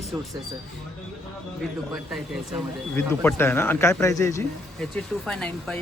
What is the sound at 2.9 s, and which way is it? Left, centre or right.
Speech, centre.